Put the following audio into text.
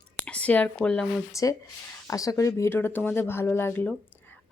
Share করলাম হচ্ছে। আশা করি ভিডিওটা তোমাদের ভালো লাগলো।